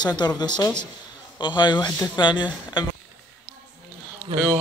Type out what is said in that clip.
Center of the cells. وهاي وحدة ثانية.